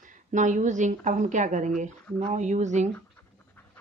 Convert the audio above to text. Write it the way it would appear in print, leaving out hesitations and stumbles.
Now using, अब हम क्या करेंगे, now using.